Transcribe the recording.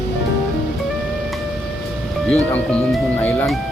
Yun ang Homonhon Island.